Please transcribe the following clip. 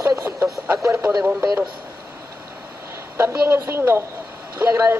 Éxitos a Cuerpo de Bomberos. También es digno de agradecer.